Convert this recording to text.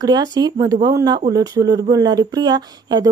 इकडे अशी मधुभाऊंना उलटसुलट बोलणारी प्रिया या.